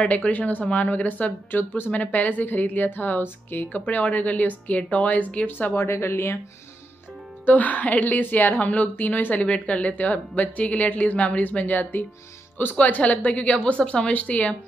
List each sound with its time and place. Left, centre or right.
0.0 s speech: centre
0.3 s a woman's voice: left
7.4 s a woman's voice: left